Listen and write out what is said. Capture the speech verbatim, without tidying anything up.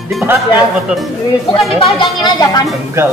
Dipakai motor. Bukan dipajangin aja kan? Enggak.